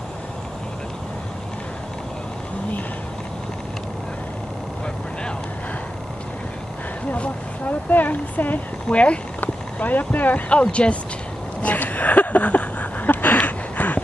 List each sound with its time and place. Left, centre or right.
7.6 s speech: left
8.9 s speech: left
9.4 s speech: left
10.5 s speech: left
11.6 s a sound: left